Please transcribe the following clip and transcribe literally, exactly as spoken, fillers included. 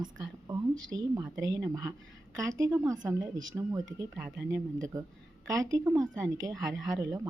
నమస్కారం. ఓం శ్రీ మాత్రే నమః. కార్తీక మాసంలో విష్ణుమూర్తికి ప్రాధాన్యం ఎందుకు? కార్తీక మాసానికి హరిహరులు.